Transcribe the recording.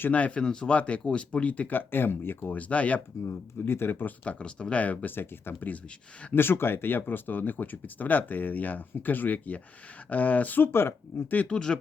Починає фінансувати якогось політика М якогось. Да? Я літери просто так розставляю, без всяких там прізвищ. Не шукайте, я просто не хочу підставляти, я кажу, як є. Супер, ти тут же.